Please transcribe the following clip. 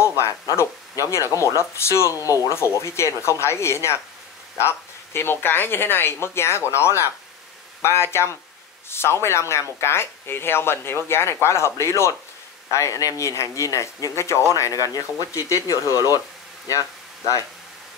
Và nó đục, giống như là có một lớp sương mù nó phủ ở phía trên mà không thấy cái gì hết nha. Đó, thì một cái như thế này mức giá của nó là 365.000 một cái. Thì theo mình thì mức giá này quá là hợp lý luôn. Đây anh em nhìn hàng zin này, những cái chỗ này là gần như không có chi tiết nhựa thừa luôn nha. Đây.